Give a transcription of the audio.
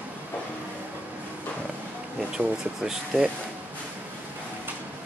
で調節して。